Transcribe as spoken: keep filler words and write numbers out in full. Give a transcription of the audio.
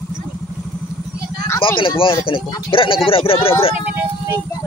Bawa kena, bawa kena. Berat nak berat, berat, berat, berat.